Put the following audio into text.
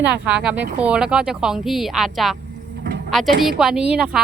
นะคะ กับแมคโครแล้วก็เจ้าของที่อาจจะดีกว่านี้นะคะ